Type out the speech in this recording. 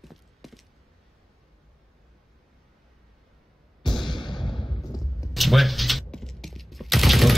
Where?